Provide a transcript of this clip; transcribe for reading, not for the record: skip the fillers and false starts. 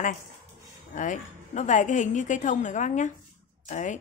Này. Đấy, nó về cái hình như cây thông này các bác nhá. Đấy,